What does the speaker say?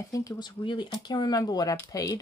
I think it was really, I can't remember what I paid.